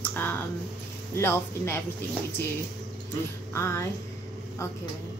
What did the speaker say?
Love in everything we do. Okay.